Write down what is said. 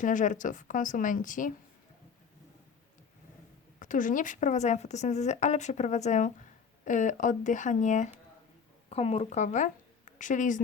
Ciężarców, konsumenci, którzy nie przeprowadzają fotosyntezy, ale przeprowadzają oddychanie komórkowe, czyli